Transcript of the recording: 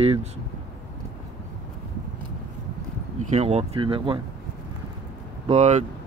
You can't walk through that way. But